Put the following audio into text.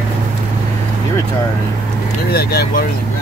You're retarded. Maybe that guy watering the grass.